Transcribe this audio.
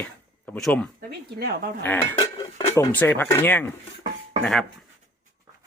ท่านผู้ชม แต่วิ่งกินแล้วเบ้าเถอะ ต้มใส่ผักกระแยงนะครับ